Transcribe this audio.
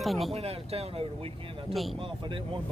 I went out of town over the weekend. I took them off. I didn't want.